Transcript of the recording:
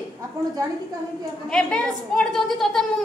ଆପଣ ଜାଣିକି କାହିଁକି ଆପଣ ଏବେ ସ୍ପଟ ଯଦି ତତେ ମୁଁ।